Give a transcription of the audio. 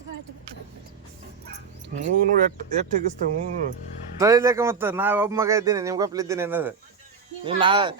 ಮೂಗು ನೋಡಿ, ಎಟ್ಟು ಎಟ್ಟು ಹಿಗ್ಗಿಸ್ತೇವೆ ಮೂಗು ನೋಡಿ. ತಳಿಲೇಕ ಮತ್ತೆ ನಾ ಒಬ್ಬ ಮಗ ಇದ್ದೀನಿ, ನಿಮ್ಗಪ್ಲ ಇದ್ದೀನಿ ಏನಾರ ನೀವು ನಾ.